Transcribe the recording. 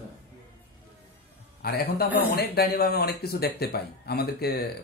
আর এখন তো আমরা অনেক ডাইনে বামে অনেক কিছু দেখতে পাই, আমাদেরকে।